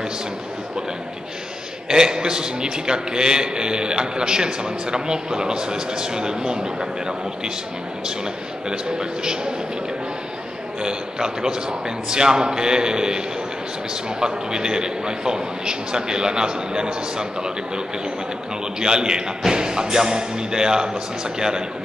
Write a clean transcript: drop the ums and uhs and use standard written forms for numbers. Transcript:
E sempre più potenti. E questo significa che anche la scienza avanzerà molto e la nostra descrizione del mondo cambierà moltissimo in funzione delle scoperte scientifiche. Tra altre cose, se pensiamo che se avessimo fatto vedere un iPhone agli scienziati della NASA negli anni 60 l'avrebbero preso come tecnologia aliena, abbiamo un'idea abbastanza chiara di come